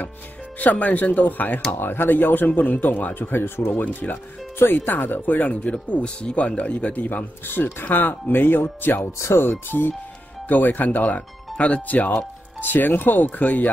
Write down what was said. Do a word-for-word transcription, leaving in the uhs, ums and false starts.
上半身都还好啊，他的腰身不能动啊，就开始出了问题了。最大的会让你觉得不习惯的一个地方是他没有脚侧踢，各位看到了，他的脚前后可以啊。